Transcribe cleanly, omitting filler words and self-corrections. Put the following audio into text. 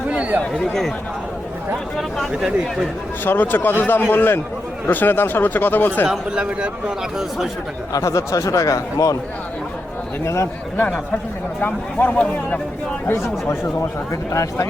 সর্বোচ্চ কত দাম বললেন রসুনের দাম? সর্বোচ্চ কত বলছেন? দাম বললাম এটা আপনার 8600 টাকা। 8600 টাকা মন। না না, 600 দাম বড় বড় দাম। 600 তোমার।